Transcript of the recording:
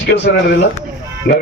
ಕೆಲಸ ನಡೆದಿಲ್ಲ.